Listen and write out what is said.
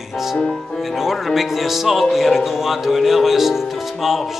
In order to make the assault, we had to go on to an LS, to a small